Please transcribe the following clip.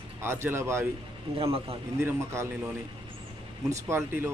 ఆర్జలబావి ఇందిరమ్మ కాలనీలోని మున్సిపాలిటీలో.